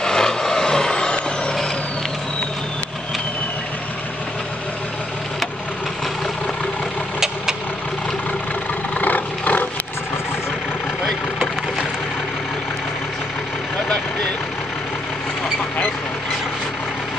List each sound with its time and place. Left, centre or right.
0.0 s vehicle: centre
8.9 s vehicle: left